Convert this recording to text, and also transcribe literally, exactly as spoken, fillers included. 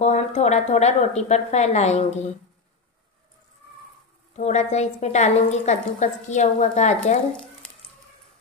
को हम थोड़ा थोड़ा रोटी पर फैलाएंगे। थोड़ा सा इसमें डालेंगे कद्दूकस किया हुआ गाजर।